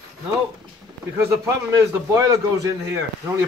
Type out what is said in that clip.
No, because the problem is the boiler goes in here. There's only a